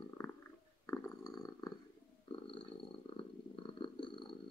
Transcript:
(no speech)